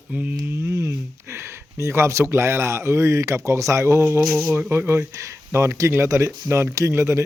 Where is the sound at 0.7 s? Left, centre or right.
Right.